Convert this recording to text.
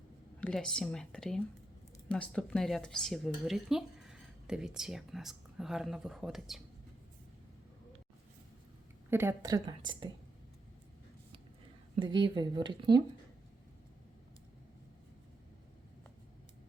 Для симетрії. Наступний ряд всі виворітні. Дивіться, як у нас гарно виходить. Ряд 13. Дві виворітні.